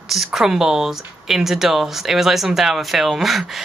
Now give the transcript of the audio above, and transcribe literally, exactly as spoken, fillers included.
Just crumbled into dust. It was like something out of a film.